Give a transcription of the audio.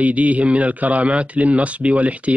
أيديهم من الكرامات للنصب والاحتيال.